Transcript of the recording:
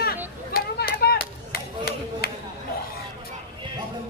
Tuan rumah hebat.